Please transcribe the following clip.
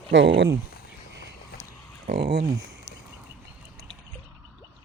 โดน โดน